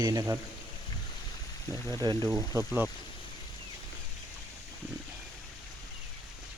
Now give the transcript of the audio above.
นี่นะครับ เดี๋ยวก็เดินดูรอบๆ